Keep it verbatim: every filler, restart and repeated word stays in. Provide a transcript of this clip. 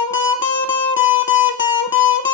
(no speech)